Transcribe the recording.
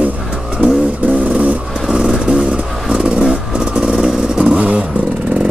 (no speech)